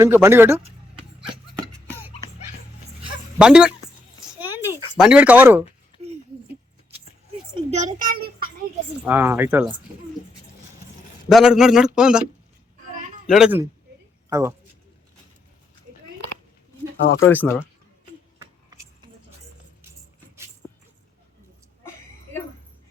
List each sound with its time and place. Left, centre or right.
0.0 s speech: centre
3.3 s speech: centre
4.2 s a sound: centre
4.9 s speech: centre
7.5 s a child's voice: right
9.0 s speech: centre
11.3 s speech: centre
13.3 s speech: centre
17.2 s speech: centre